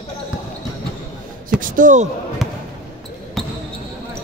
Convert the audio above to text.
6-2.